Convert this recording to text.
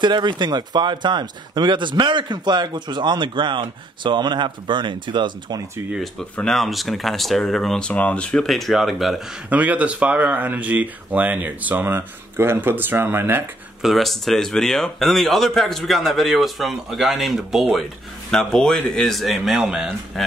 Did everything like 5 times. Then we got this American flag, which was on the ground, so I'm gonna have to burn it in 2022 years. But for now, I'm just gonna kind of stare at it every once in a while and just feel patriotic about it. Then we got this 5-Hour Energy lanyard, so I'm gonna go ahead and put this around my neck for the rest of today's video. And then the other package we got in that video was from a guy named Boyd. Now, Boyd is a mailman,